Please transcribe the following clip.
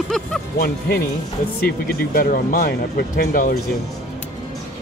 1 penny. Let's see if we could do better on mine. I put $10 in.